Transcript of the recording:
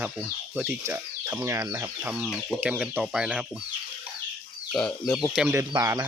ครับผมเพื่อที่จะทำงานนะครับทำโปรแกรมกันต่อไปนะครับผม ก็เหลือโปรแกรมเดินป่านะครับ